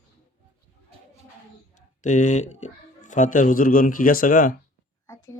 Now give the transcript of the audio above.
তে ফাতেহার হুজুরগণ কি গেছে গা?